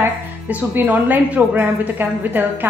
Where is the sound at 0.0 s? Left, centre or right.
Right.